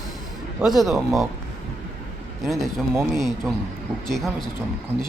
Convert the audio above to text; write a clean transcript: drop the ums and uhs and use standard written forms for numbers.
어제도 뭐 이런데 좀 몸이 좀 묵직하면서 좀 컨디션.